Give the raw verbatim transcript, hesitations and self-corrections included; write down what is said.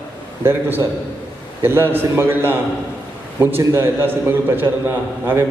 Director sir, ಎಲ್ಲ ಸಿನಿಮಾಗಳನ್ನ ಮುಂಚಿಂದ ಎಲ್ಲ ಸಿನಿಮಾಗಳ ಪ್ರಚಾರನ ನಾವೇ.